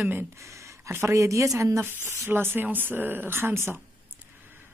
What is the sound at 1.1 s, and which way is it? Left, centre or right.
Speech, right.